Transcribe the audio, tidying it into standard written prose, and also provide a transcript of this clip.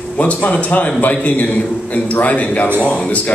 Once upon a time, biking and driving got along. This guy